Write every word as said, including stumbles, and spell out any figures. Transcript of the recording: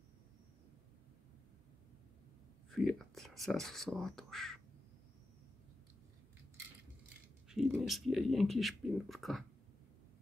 Fiat százhuszonhatos. És így néz ki egy ilyen kis pindurka.